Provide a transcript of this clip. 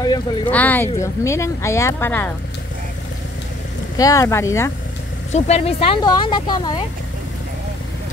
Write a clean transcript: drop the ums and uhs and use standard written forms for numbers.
Ay, Dios, miren allá parado. Qué barbaridad. Supervisando anda, cama, ¿ves?